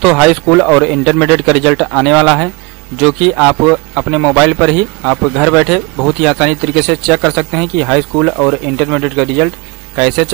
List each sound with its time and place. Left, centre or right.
0.0 s speech: centre